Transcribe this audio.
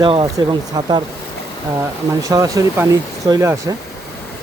দেওয়া আছে এবং ছাতার মানে সরাসরি পানি চলে আসে।